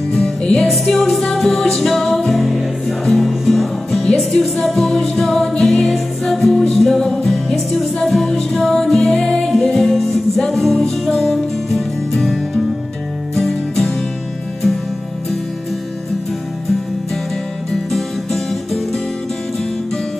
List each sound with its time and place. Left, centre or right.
0.1 s music: centre
17.9 s music: centre